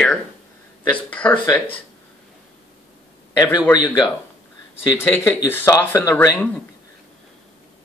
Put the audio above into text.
Here that's perfect everywhere you go. So you take it, you soften the ring.